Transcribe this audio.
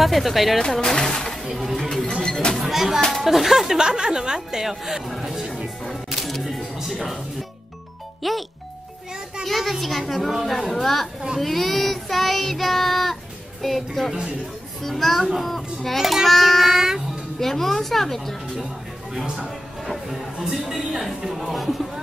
パフェとかいろいろ頼もう。バイバイ。ちょっと待って、ママの待ってよ。イェイ。ゆうたちが頼んだのはブルーサイダー、スマホ。いただきます。レモンシャーベットだっけ。個人的になんですけども。